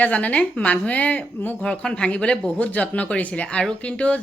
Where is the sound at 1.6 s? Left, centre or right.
Centre.